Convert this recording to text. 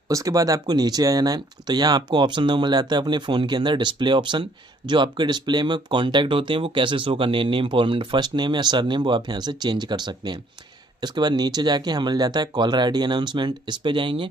उसके बाद आपको नीचे आ जाना है, तो यहाँ आपको ऑप्शन मिल जाता है अपने फ़ोन के अंदर डिस्प्ले ऑप्शन, जो आपके डिस्प्ले में कॉन्टैक्ट होते हैं वो कैसे शो करने हैं, name format, first name या सर नेम, वो आप यहाँ से चेंज कर सकते हैं। इसके बाद नीचे जाके हमें मिल जाता है caller ID announcement, इस पर जाएंगे।